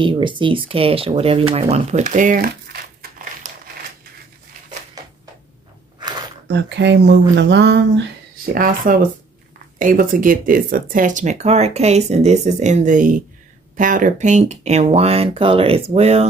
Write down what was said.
Receipts, cash, or whatever you might want to put there. Okay, moving along. She also was able to get this attachment card case, and this is in the powder pink and wine color as well.